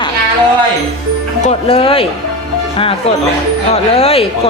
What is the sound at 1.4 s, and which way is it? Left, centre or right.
Speech, left.